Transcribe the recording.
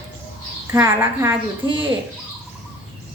ค่ะราคาอยู่ที่